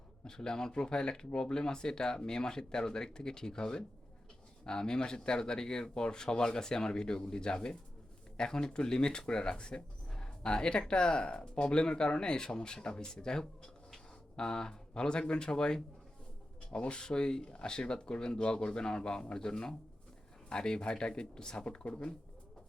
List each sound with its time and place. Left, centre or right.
0.3 s speech: centre